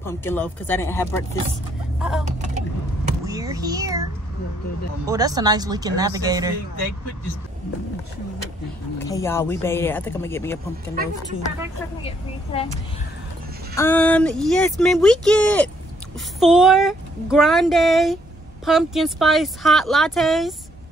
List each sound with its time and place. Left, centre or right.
0.0 s speech: centre
2.0 s vehicle: centre
3.1 s a sound: centre
5.0 s speech: centre
8.9 s speech: centre
12.5 s speech: centre
13.7 s speech: centre